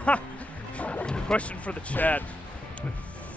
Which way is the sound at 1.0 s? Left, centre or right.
Left.